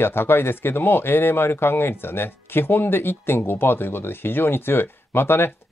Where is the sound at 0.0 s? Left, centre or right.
Left.